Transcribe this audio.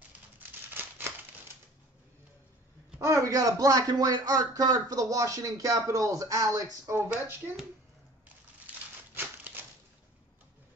All right, we got a black and white art card for the Washington Capitals, Alex Ovechkin.